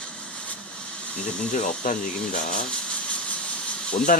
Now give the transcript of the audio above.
이제 문제가 없다는 얘기입니다. 원단.